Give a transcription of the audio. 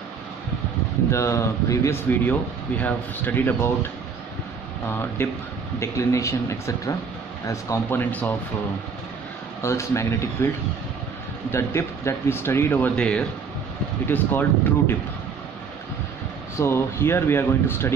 In the previous video we have studied about dip, declination, etc. as components of Earth's magnetic field. The dip that we studied over there, it is called true dip. So here we are going to study